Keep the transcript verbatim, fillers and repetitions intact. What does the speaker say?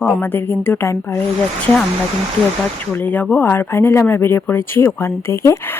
আমাদের কিন্তু টাইম পার হয়ে যাচ্ছে, আমরা কিন্তু এবার চলে যাব। আর ফাইনালি আমরা বেরিয়ে পড়েছি ওখান থেকে।